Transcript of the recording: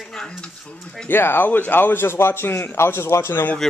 Yeah, I was just watching the movie.